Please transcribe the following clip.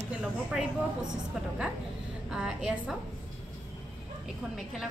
ল'ব পাৰিব 2500 টকাত। এয়া চাওক, এইখন মেখেলা।